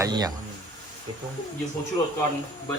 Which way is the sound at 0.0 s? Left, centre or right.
Centre.